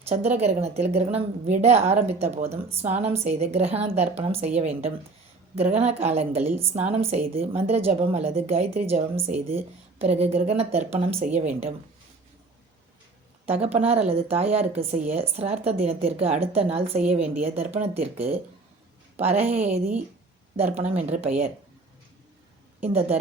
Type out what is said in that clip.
சந்திர கிரகணத்தில் கிரகணம் விட ஆரம்பித்த போதும் ஸ்நானம் செய்து கிரகண தர்ப்பணம் செய்ய வேண்டும். கிரகண காலங்களில் ஸ்நானம் செய்து மந்திர ஜபம் அல்லது காயத்ரி ஜபம் செய்து பிறகு கிரகண தர்ப்பணம் செய்ய வேண்டும். தகப்பனார் அல்லது தாயாருக்கு செய்ய சிரார்த்த தினத்திற்கு அடுத்த நாள் செய்ய வேண்டிய தர்ப்பணத்திற்கு பரஹேதி தர்ப்பணம் என்று பெயர். இந்த.